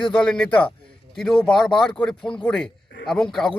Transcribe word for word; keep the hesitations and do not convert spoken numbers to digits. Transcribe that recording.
দলের নেতা, তিনিও বারবার করে ফোন করে এবং কাগজ।